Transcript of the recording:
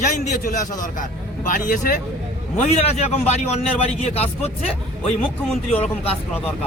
Resign দিয়ে চলে আসা দরকার। বাড়ি এসে মহিলারা যেরকম বাড়ি অন্যের বাড়ি গিয়ে কাজ করছে, ওই মুখ্যমন্ত্রী ওরকম কাজ করা দরকার।